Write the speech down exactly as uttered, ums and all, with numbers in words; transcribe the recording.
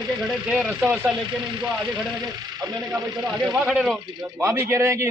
खड़े थे, रास्ता वास्ता लेके नहीं, इनको आगे खड़े लगे। अब मैंने कहा, भाई चलो आगे वहाँ खड़े रहो। वहाँ भी कह रहे हैं कि।